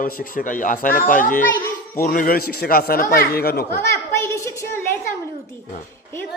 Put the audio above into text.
शिक्षक असायला पाहिजे, पूर्ण वेळ शिक्षक असायला पाहिजे का नको? बाबा, पहिली शिक्षण लय चांगली होती. हे.